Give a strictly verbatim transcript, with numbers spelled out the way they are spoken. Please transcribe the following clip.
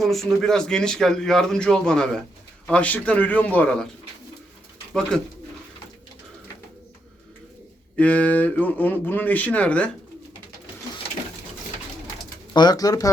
Konusunda biraz geniş gel, yardımcı ol bana be. Açlıktan ölüyorum bu aralar. Bakın. Ee, onu, bunun eşi nerede? Ayakları.